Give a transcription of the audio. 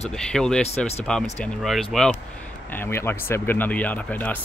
At the hill there, service department's down the road as well. And we, like I said, we've got another yard up at